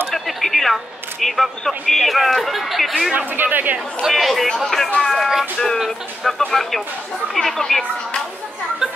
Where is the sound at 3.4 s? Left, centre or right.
Right.